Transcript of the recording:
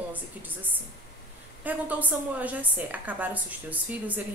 11, que diz assim: Perguntou Samuel a Jessé: acabaram-se os teus filhos? Ele